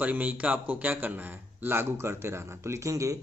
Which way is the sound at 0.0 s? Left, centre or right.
Right.